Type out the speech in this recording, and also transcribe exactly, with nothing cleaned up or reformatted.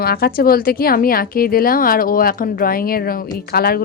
আঁকাচ্ছে বলতে কি, আমি আঁকিয়ে দিলাম, আর ও এখন ড্রয়িংয়ের কালারগুলো।